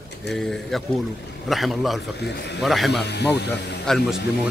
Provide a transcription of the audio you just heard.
يقول رحم الله الفقيد ورحم موتى المسلمون.